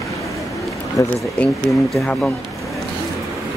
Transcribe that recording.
Dat is de inkt die we moeten hebben.